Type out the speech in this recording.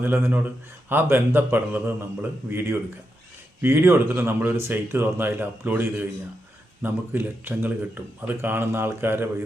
നിന്നോട് ആ ബന്ധപ്പെടുന്നത് നമ്മൾ വീഡിയോ എടുക്കുക. വീഡിയോ എടുത്തിട്ട് നമ്മളൊരു സൈറ്റ് തുറന്ന് അതിൽ അപ്ലോഡ് ചെയ്ത് കഴിഞ്ഞാൽ നമുക്ക് ലക്ഷങ്ങൾ കിട്ടും. അത് കാണുന്ന ആൾക്കാരെ.